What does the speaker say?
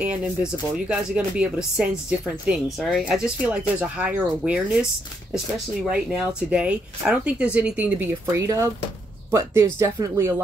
And invisible. You guys are going to be able to sense different things, all right? I just feel like there's a higher awareness, especially right now today. I don't think there's anything to be afraid of, but there's definitely a lot.